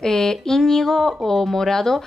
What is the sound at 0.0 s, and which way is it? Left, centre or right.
A woman's voice, centre.